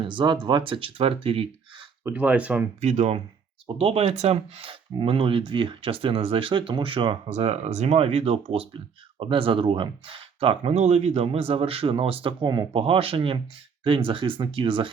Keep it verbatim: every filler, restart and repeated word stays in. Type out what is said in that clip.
За двадцять четвертий рік. Сподіваюсь, вам відео сподобається. Минулі дві частини зайшли, тому що знімаю відео поспіль, одне за другим. Так, минуле відео ми завершили на ось такому погашенні. День захисників і захисниць.